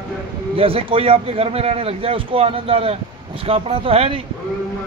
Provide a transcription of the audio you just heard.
जैसे कोई आपके घर में रहने लग जाए उसको आनंद आ रहा है, उसका अपना तो है नहीं।